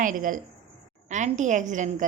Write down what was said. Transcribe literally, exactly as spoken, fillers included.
Anti ஆக்சிடென்ட்கள்.